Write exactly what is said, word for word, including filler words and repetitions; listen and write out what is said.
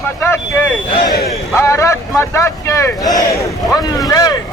ಮಾತಾ ಕಿ, ಭಾರತ್ ಮಾತಾ ಕಿ, ಒಂದೇ.